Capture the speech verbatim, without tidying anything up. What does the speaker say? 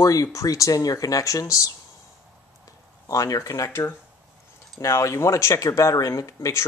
Or you pre-tin your connections on your connector. Now you want to check your battery and make sure.